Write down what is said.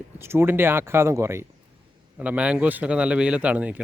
ചൂടിന്റെ ആഘാതം കുറയും. കാരണം മാംഗോസിനൊക്കെ നല്ല വെയിലത്താണ് നിൽക്കുന്നത്.